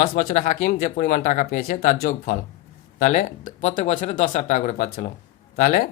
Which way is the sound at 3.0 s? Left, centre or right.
Left.